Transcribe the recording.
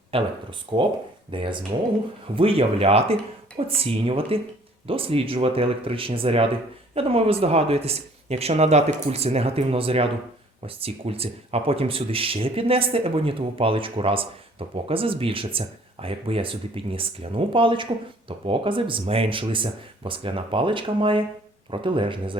Електроскоп дає змогу виявляти, оцінювати, досліджувати електричні заряди. Я думаю, ви здогадуєтесь, якщо надати кульці негативного заряду, ось цій кульці, а потім сюди ще піднести ебонітову паличку раз, то покази збільшаться. А якби я сюди підніс скляну паличку, то покази б зменшилися, бо скляна паличка має протилежний заряд.